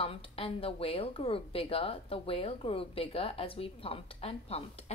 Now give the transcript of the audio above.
And the whale grew bigger, the whale grew bigger as we pumped and pumped.